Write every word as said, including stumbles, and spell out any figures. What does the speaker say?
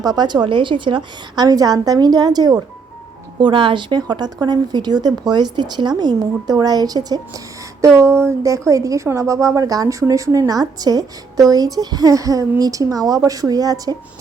বাবা চলে এসেছিলো। আমি জানতামই না যে ওর ওরা আসবে। হঠাৎ করে আমি ভিডিওতে ভয়েস দিচ্ছিলাম, এই মুহূর্তে ওরা এসেছে। তো দেখো এদিকে সোনা বাবা আবার গান শুনে শুনে নাচছে। তো এই যে মিঠি মাও আবার শুয়ে আছে।